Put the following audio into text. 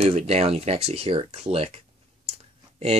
Move it down, you can actually hear it click. And